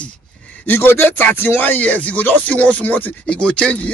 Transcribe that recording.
E go dey 31 years, e go just see one small thing, e go change.